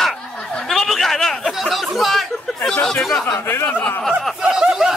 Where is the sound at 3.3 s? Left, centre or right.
Left.